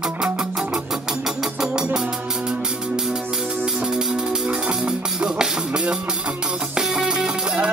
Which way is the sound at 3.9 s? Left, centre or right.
Centre.